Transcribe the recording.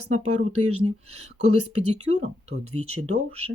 На пару тижнів, коли з педикюром, то вдвічі довше.